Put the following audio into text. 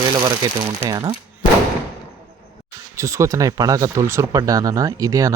వేల వరకు అయితే ఉంటాయన్న. చూసుకోవచ్చు ఈ పడాక తులసూరు పడ్డానన్న ఇదే అన్న.